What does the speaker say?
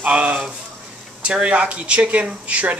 Of teriyaki chicken, shredded.